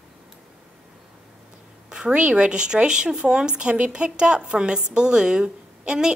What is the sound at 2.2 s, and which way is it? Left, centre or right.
Speech, right.